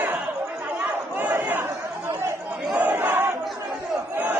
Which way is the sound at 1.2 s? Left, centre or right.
Right.